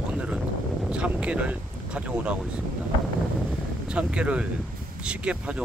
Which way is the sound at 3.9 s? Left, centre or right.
Right.